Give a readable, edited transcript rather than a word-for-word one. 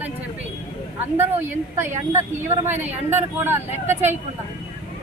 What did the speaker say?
అని చెప్పి అందరూ ఇంత ఎండ, తీవ్రమైన ఎండను కూడా లెక్క చేయకుండా.